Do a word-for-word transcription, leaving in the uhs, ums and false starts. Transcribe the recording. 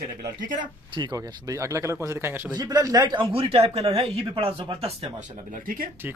बिलाल, ठीक है ना? ठीक हो गया अरशद भाई। अगला कलर कौन सा दिखाएंगे अरशद भाई? ये बिलाल लाइट अंगूरी टाइप कलर है, ये भी बड़ा जबरदस्त है माशाल्लाह बिलाल, ठीक है। ठीक।